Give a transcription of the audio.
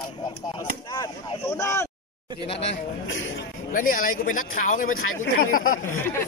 ทีนั้นนะ แล้วนี่อะไรกูเป็นนักข่าวไงไปถ่ายกูจังเลย